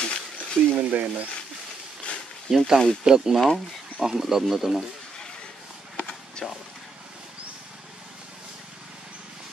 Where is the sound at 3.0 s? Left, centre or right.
Centre.